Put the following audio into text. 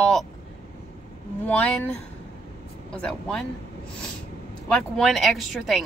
One, was that one? Like one extra thing.